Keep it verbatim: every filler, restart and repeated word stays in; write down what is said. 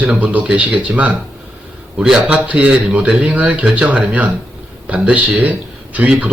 분도 계시겠지만 우리 아파트의 리모델링을 결정하려면 반드시 주위 부동